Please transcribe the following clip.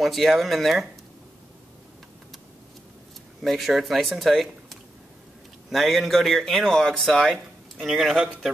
Once you have them in there, make sure it's nice and tight. Now you're going to go to your analog side and you're going to hook the